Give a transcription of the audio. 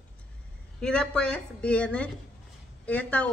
Y después viene esta.